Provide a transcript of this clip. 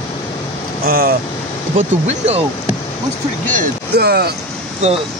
But the window looks pretty good. The